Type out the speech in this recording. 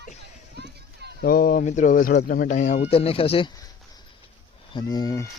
તો મિત્રો, હવે થોડાક ટમેટા અહીંયા ઉતારી નાખ્યા છે અને.